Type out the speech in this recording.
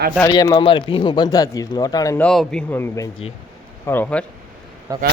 આ ઢારિયામાં અમારે ભીહું બંધાતી જ, અટાણે નવ ભીહું અમે બાંધીએ. ખરોખર.